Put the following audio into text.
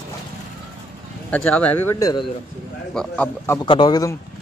अच्छा अब happy birthday हो रहा तेरा। अब कटोगे तुम?